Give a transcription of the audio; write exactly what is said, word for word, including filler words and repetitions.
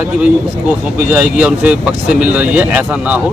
कि भाई उसको सौंपी जाएगी या उनसे पक्ष से मिल रही है, ऐसा ना हो।